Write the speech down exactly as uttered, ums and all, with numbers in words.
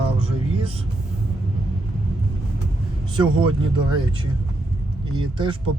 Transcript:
Вже віз. Сьогодні, до речі. І теж по.